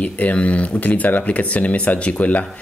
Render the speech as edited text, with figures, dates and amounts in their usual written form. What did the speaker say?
Utilizzare l'applicazione messaggi, quella.